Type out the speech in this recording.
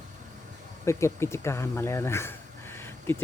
ไปเก็บกิจการมาแล้วนะ กิจ